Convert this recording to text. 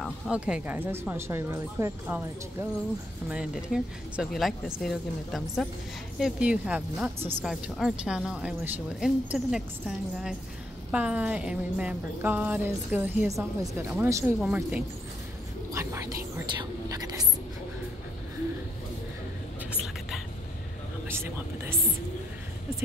Okay, guys, I just want to show you really quick. I'll let you go. I'm going to end it here. So if you like this video, give me a thumbs up. If you have not subscribed to our channel, I wish you would. Into the next time, guys. Bye. And remember, God is good. He is always good. I want to show you one more thing. One more thing or two. Look at this. Just look at that. How much they want for this. Let's take